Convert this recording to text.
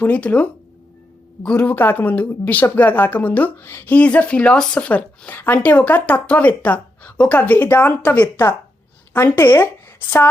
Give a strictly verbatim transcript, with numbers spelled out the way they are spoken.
పునీతులు గురువు కాకముందు, బిషప్గా కాకముందు, he is a philosopher. అంటే ఒక తత్వవేత్త, ఒక వేదాంతవేత్త. అంటే సా.